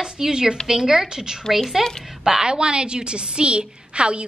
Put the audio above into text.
Just use your finger to trace it, but I wanted you to see how you